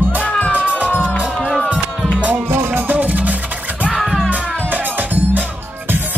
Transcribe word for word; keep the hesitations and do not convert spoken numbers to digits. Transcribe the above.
Okay. Go, go, go, go.